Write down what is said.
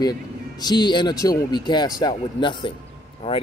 She and her children will be cast out with nothing. All right.